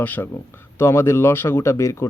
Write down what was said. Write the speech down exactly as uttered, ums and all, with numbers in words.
লসাগু। তো আমাদের লসাগুটা বের করতে।